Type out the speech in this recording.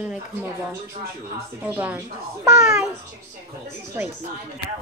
Make a mobile. Hold on. Bye. Wait.